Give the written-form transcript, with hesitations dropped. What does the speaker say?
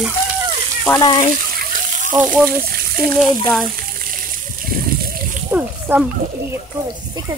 What will this be made by? Ooh, some idiot put a sticker.